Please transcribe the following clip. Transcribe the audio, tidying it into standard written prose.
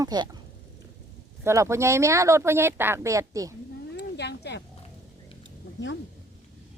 แท้ สำหรับพ่อใหญ่แม่รถพ่อใหญ่ตากแดดติ ยังแซ่บ บักย่อม